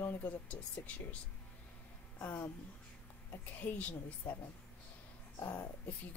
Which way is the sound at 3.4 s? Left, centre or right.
Left.